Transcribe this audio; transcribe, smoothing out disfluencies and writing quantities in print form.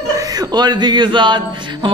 और इसी के साथ।